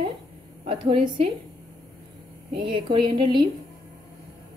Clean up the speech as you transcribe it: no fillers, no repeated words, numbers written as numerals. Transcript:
और थोड़े से ये कोरिएंडर लीफ।